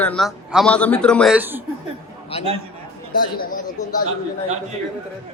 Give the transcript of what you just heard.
सगळ्यांना. हा माझा मित्र महेश आणि दाजी नाही माझा, कोण दाजी बिजी नाही, इथे सगळे मित्र आहेत.